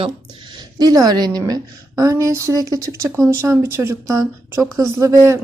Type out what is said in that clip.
Dil öğrenimi. Örneğin sürekli Türkçe konuşan bir çocuktan çok hızlı ve